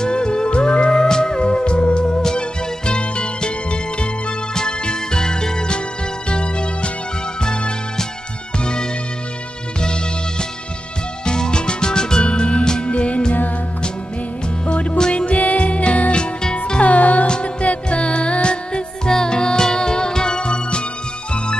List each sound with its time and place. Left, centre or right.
0.0 s music: left
11.2 s music: left
12.6 s music: centre
12.9 s music: left
14.7 s music: left
16.8 s music: left